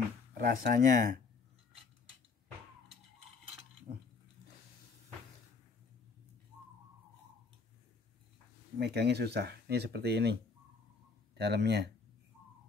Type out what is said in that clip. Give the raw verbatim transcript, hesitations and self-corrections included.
Rasanya. Megangnya susah. Ini seperti ini dalamnya.